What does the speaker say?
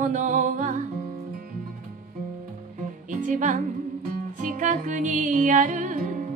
のは一番近くにある。